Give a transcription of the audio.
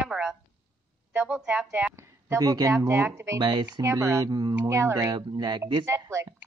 Camera. Double tap to Okay, you can move by simply moving the like this. Netflix.